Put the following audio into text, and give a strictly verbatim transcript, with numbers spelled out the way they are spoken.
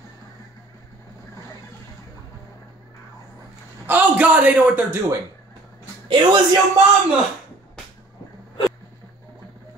Oh god, they know what they're doing! It was your mama!